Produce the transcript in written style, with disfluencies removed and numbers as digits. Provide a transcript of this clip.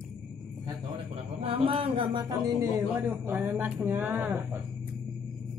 Lama nggak makan ini, waduh enaknya.